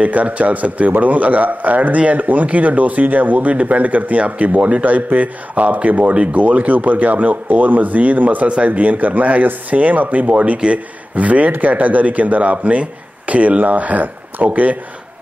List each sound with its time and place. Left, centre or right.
0.0 s a man's voice: right